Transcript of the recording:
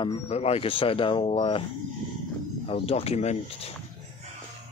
But like I said, I'll document.